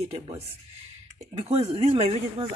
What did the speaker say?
Vegetables, because these my vegetables.